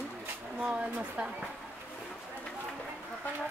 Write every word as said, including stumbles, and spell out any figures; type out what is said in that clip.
No, él no está.